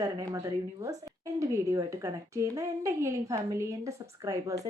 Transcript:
തരണേ mother universe. എന്റെ video ആയിട്ട് കണക്ട് ചെയ്യുന്ന എന്റെ ഹീലിംഗ് ഫാമിലി, എന്റെ സബ്സ്ക്രൈബേഴ്സ്.